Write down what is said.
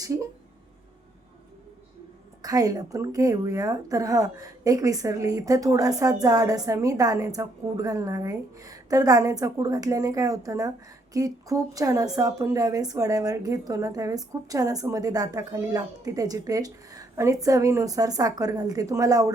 खायला पण घेऊया. तर हां, एक विसरली, इथं थोडासा जाड असा मी दाण्याचा कूट घालणार आहे. तर दाण्याचा कूट घातल्याने काय होतं ना की खूप छान असं आपण ज्यावेळेस वड्यावर घेतो ना त्यावेळेस खूप छान असं मध्ये दाताखाली लागते त्याची टेस्ट. आणि चवीनुसार साखर घालते. तुम्हाला आवड.